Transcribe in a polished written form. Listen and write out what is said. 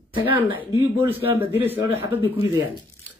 Tagaanna Liyu Booliska amba dariiska la xabad bay ku ridayaan.